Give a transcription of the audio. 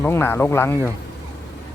ลงหน้าลงหลังอยู่